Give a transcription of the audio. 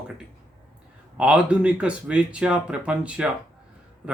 ఒకటి. ఆధునిక స్వేచ్ఛా ప్రపంచ.